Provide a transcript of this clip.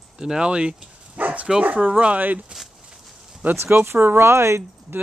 Denali, let's go for a ride. Let's go for a ride.